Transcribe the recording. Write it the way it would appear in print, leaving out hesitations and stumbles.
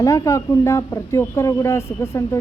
అలా కాకుండా ప్రతి ఒక్కరు కూడా సుఖ సంతోష.